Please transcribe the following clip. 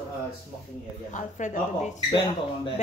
Smoking area. Alfred at the beach. Opo, Ben po, Ma'am Ben.